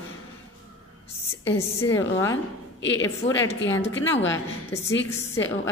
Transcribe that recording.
7 4 add किए हैं तो कितना हुआ है, तो 6।